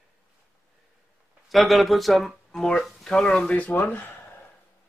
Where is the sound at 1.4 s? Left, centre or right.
Centre.